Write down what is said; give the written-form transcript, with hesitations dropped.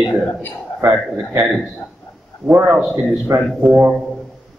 The fact of the caddies. Where else can you spend 4